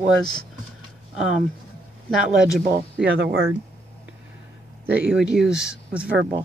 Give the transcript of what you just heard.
Was not legible, the other word that you would use with verbal.